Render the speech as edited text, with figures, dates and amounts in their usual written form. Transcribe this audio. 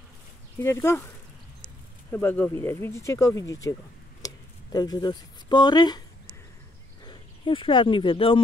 Widać go? Chyba go widać. Widzicie go? Widzicie go. Także dosyć spory. Już szklarni wiadomo.